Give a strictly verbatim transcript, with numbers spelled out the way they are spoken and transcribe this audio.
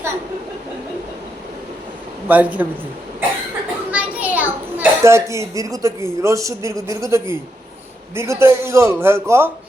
বাইরে খাবি তুই। তা কি দীর্ঘত কি? রস্য দীর্ঘ, দীর্ঘত কি? দীর্ঘত ইগল। হ্যাঁ, ক।